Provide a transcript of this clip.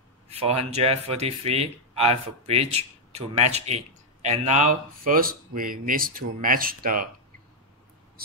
433 I have a bridge to match it. And now first we need to match the.